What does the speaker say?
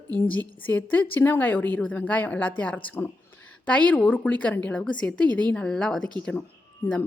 இஞ்சி சேர்த்து சின்ன வெங்காயம் ஒரு 20 வெங்காயம் எல்லாத்தையும் அரைச்சிக்கணும். தயிர் ஒரு குழிக்கரண்டி அளவுக்கு சேர்த்து இதையும் நல்லா வதக்கிக்கணும். இந்த